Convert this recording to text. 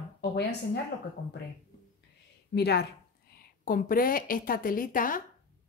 Os voy a enseñar lo que compré. Mirad, compré esta telita.